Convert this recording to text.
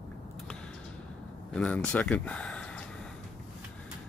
And then second